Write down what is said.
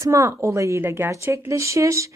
Olayıyla gerçekleşir.